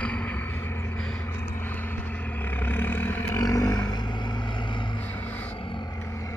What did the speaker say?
(no speech)